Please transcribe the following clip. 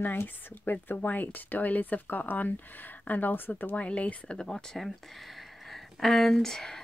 Nice with the white doilies I've got on and also the white lace at the bottom. And